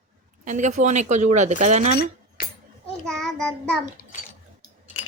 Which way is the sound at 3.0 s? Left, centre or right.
Centre.